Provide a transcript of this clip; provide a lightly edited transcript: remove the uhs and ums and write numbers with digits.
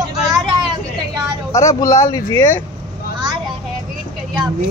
आ रहा है अभी तैयार हो। अरे बुला लीजिए। आ रहा है, वेट करिए आप।